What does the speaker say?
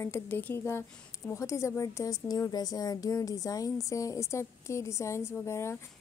तक देखिएगा। बहुत ही ज़बरदस्त न्यू डिज़ाइंस हैं। इस टाइप के डिज़ाइंस वगैरह।